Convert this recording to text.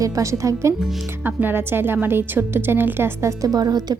পাশে থাকবেন। আপনারা চাইলে আমার এই ছোট্ট চ্যানেলটি আস্তে আস্তে বড় হতে।